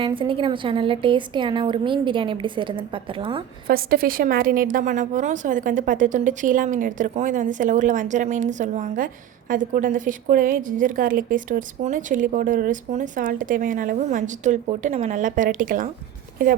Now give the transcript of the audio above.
Friends, இன்றைக்கி நம்ம சேனலில் டேஸ்டியான ஒரு மீன் பிரியாணி எப்படி செய்கிறதுன்னு பார்த்துடலாம். ஃபஸ்ட்டு ஃபிஷ்ஷை மேரினேட் தான் பண்ண போகிறோம். ஸோ அதுக்கு வந்து 10 துண்டு சீலா மீன் எடுத்திருக்கோம். இதை வந்து சில ஊரில் வஞ்சர மீன்னு சொல்லுவாங்க. அது கூட அந்த ஃபிஷ் கூடவே ginger garlic paste ஒரு spoon, chilli powder ஒரு ஸ்பூனு, சால்ட்டு தேவையான அளவு, மஞ்சத்தூள் போட்டு நம்ம நல்லா பெரட்டிக்கலாம். இதை.